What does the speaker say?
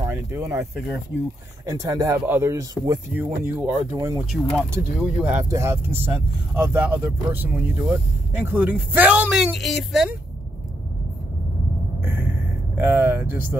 Trying to do, and I figure if you intend to have others with you when you are doing what you want to do, you have to have consent of that other person when you do it, including filming, Ethan. Just